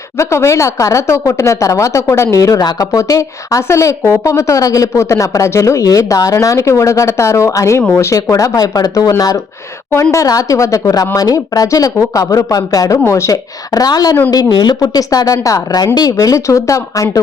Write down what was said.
ఒకవేళ కర్రతో కొట్టిన తర్వాత కూడా నీరు రాకపోతే అసలే కోపముతో రగిలిపోతున్న ప్రజలు ఏ దారుణానికి ఒడగడతారో అని మోషే కూడా భయపడుతూ ఉన్నారు. కొండ రాతి వద్దకు రమ్మని ప్రజలకు కబురు పంపాడు మోషే. రాళ్ల నుండి నీళ్లు పుట్టిస్తాడంట, రండి వెళ్ళి చూద్దాం అంటూ.